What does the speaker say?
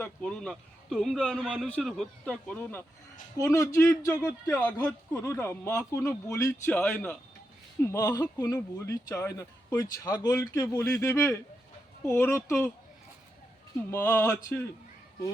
করো না, তোমরা আর মানুষের হত্যা করো না, কোনো জীব জগৎকে আঘাত করো না। মা কোনো বলি চায় না, মা কোনো বলি চায় না। ওই ছাগলকে বলি দেবে, ওরও তো মা আছে।